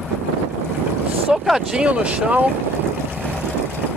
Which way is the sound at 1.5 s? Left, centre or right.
Right.